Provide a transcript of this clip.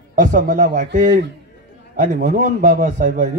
असं मला वाटेल. आणि म्हणून बाबासाहेबांनी.